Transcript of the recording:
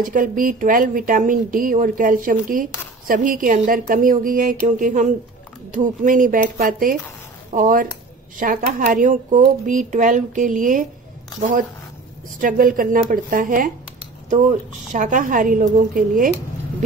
आजकल B12, vitamin D और calcium की सभी के अंदर कमी हो गई है, क्योंकि हम धूप में नहीं बैठ पाते और शाकाहारियों को B12 के लिए बहुत स्ट्रगल करना पड़ता है। तो शाकाहारी लोगों के लिए।